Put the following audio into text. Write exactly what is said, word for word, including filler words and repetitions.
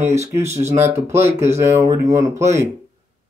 Excuses not to play because they don't really want to play.